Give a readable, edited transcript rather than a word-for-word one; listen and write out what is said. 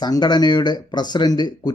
സംഘടനയുടെ പ്രസിഡന്റ്.